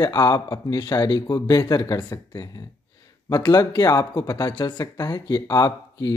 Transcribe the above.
आप अपनी शायरी को बेहतर कर सकते हैं। मतलब कि आपको पता चल सकता है कि आपकी।